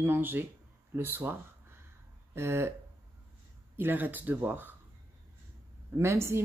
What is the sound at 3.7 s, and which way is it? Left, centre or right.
A woman's voice, right.